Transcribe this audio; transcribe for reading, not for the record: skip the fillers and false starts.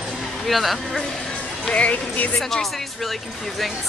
We don't know. Very confusing. Century City's really confusing.